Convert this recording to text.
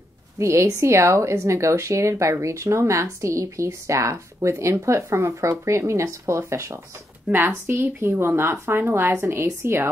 The ACO is negotiated by regional MassDEP staff with input from appropriate municipal officials. MassDEP will not finalize an ACO